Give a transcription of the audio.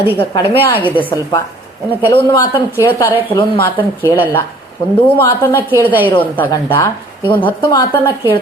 ಅದೀಗ ಕಡಿಮೆ ಆಗಿದೆ ಸ್ವಲ್ಪ. ಇನ್ನು ಕೆಲವೊಂದು ಮಾತನ್ನು ಕೇಳ್ತಾರೆ, ಕೆಲವೊಂದು ಮಾತನ್ನು ಕೇಳಲ್ಲ. ಒಂದೂ ಮಾತನ್ನು ಕೇಳದೆ ಇರುವಂಥ ಗಂಡ ಈಗ ಒಂದು 10 ಮಾತನ್ನು.